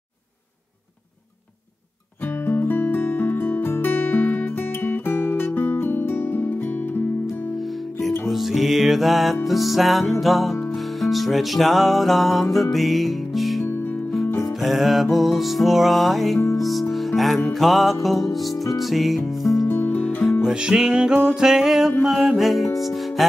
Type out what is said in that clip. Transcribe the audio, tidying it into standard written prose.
It was here that the sand dog stretched out on the beach, with pebbles for eyes and cockles for teeth, where shingle-tailed mermaids